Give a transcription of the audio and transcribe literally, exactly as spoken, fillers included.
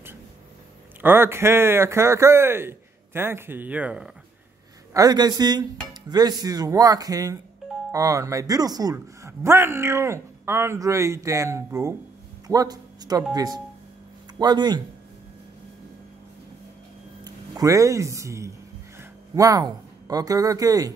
Okay, okay, okay. Thank you. As you can see, this is working on my beautiful brand new Android ten, bro. What? Stop this. What are you doing? Crazy. Wow. Okay, okay, okay.